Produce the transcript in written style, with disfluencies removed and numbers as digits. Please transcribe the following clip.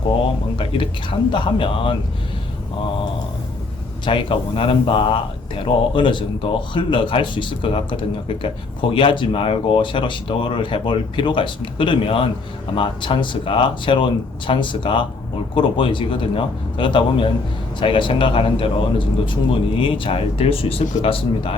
뭔가 이렇게 한다 하면 자기가 원하는 바대로 어느 정도 흘러갈 수 있을 것 같거든요. 그러니까 포기하지 말고 새로 시도를 해볼 필요가 있습니다. 그러면 아마 새로운 찬스가 올 거로 보여지거든요. 그러다 보면 자기가 생각하는 대로 어느 정도 충분히 잘 될 수 있을 것 같습니다.